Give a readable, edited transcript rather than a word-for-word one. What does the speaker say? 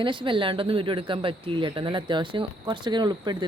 അതിനുശേഷം വല്ലാണ്ടൊന്നും വീഡിയോ എടുക്കാൻ പറ്റിയില്ല കേട്ടോ. എന്നാലും അത്യാവശ്യം കുറച്ചൊക്കെ ഉൾപ്പെടുത്തി.